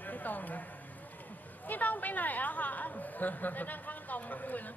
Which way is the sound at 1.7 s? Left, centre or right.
Left.